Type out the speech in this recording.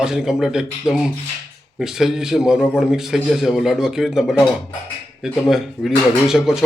ચાસણી કમ્પ્લીટ એકદમ મિક્સ થઈ ગઈ છે, મરવા પણ મિક્સ થઈ ગયા છે. હવે લાડવા કેવી રીતના બનાવવા એ તમે વિડીયોમાં જોઈ શકો છો.